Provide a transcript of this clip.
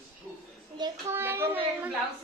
देखो। देखो, मैं एक ब्लाउज।